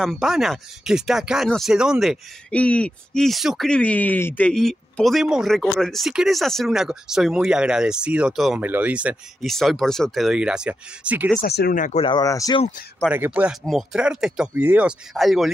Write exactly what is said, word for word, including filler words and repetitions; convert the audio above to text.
Campana que está acá, no sé dónde, y, y suscribite, y podemos recorrer. Si querés hacer una... Soy muy agradecido, todos me lo dicen, y soy, por eso te doy gracias. Si querés hacer una colaboración para que puedas mostrarte estos videos, algo